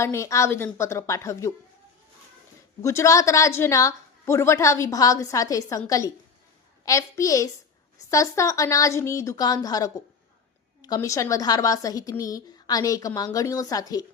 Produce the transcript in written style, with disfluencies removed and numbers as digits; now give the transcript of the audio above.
ને આવેદનપત્ર પાઠવ્યું. ગુજરાત રાજ્યના પુરવઠા વિભાગ સાથે સંકલિત એફપીએસ, સસ્તા અનાજની દુકાનધારકો કમિશન વધારવા સહિતની અનેક માંગણીઓ સાથે.